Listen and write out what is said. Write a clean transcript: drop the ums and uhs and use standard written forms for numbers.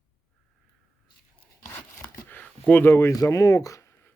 Кодовий замок.